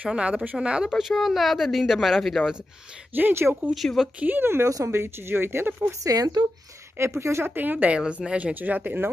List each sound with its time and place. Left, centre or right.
0.0 s speech: centre
0.8 s speech: centre
3.1 s speech: right
3.7 s speech: centre
4.2 s speech: right
4.6 s speech: right
4.9 s speech: right
6.0 s speech: right
7.0 s speech: right
7.5 s speech: right
8.0 s speech: centre
8.5 s speech: right